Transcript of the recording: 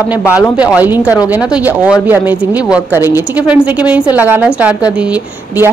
अपने बालों पे ऑयलिंग करोगे ना तो ये और भी अमेजिंगली वर्क करेंगे। ठीक है फ्रेंड्स, देखिए मैंने इसे लगाना स्टार्ट कर दिया।